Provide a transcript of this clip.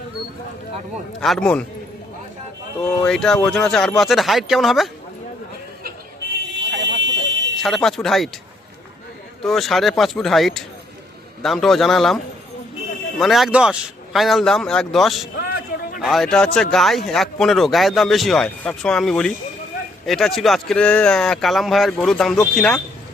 8 মন। তো এইটা ওজন আছে 8 মন আছে। হাইট কেমন হবে? 5.5 foot height. তো 5.5 ফুট হাইট, দামটাও জানালাম, মানে 1.10 ফাইনাল দাম, 1.10। আর এটা হচ্ছে গাই, 1.15। গায়ের দাম বেশি হয় সবসময় আমি বলি। এটা ছিল আজকের কালাম ভাইয়ের গরুর দাম দক্ষিণা।